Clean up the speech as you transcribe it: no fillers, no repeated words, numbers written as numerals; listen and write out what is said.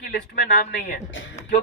की लिस्ट में नाम नहीं है। क्यों?